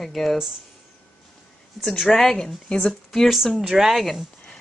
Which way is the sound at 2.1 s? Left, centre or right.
Centre.